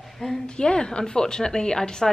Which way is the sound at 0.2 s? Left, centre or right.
Left.